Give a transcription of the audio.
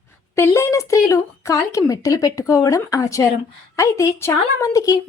పెళ్ళైన స్త్రీలు కాలికి మెట్టెలు పెట్టుకోవడం ఆచారం. అయితే చాలామందికి